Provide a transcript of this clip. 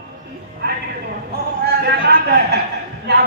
क्या बात है।